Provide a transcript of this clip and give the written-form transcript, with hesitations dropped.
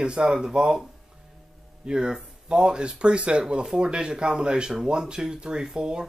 Inside of the vault. Your vault is preset with a 4-digit combination, 1, 2, 3, 4.